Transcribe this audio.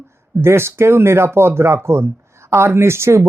দেশকেও নিরাপদ রাখুন। আর নিশ্চয়ই।